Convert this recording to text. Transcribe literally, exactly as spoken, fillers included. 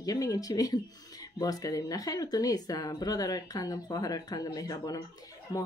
دیگه می‌گین چی می‌گن باز کردیم. نه خیر، تو نیست برادرای قندم، خواهرای قندم، مهربانم. ما.